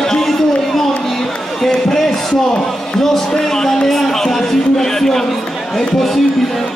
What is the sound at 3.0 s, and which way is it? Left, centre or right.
Music, centre.